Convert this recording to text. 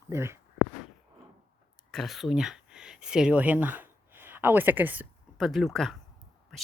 Диви. Красуня Серегина. А ось якась падлюка.